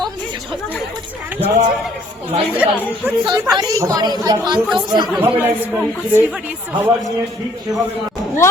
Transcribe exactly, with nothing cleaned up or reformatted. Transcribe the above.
যারা লাইনে দাঁড়িয়েছিলে, খাবার নিয়ে ঠিক সেভাবে।